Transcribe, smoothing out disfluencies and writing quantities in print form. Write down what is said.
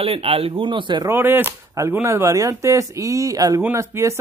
Algunos errores, algunas variantes y algunas piezas.